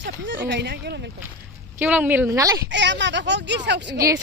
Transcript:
गेवलां मेल नङालै।